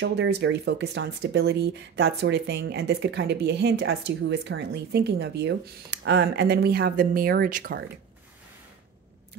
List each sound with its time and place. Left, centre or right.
0.0 s speech: right